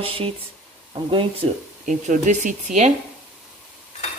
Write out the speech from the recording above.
It. I'm going to introduce it here.